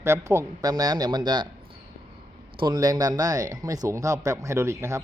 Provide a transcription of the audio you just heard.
แป๊บพวกแป๊บน้ำเนี่ยมันจะ ทนแรงดันได้ไม่สูงเท่าแป๊บไฮดรอลิกนะครับ